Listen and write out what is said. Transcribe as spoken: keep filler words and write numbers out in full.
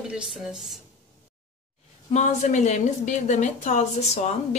Bilirsiniz. Malzemelerimiz bir demet taze soğan,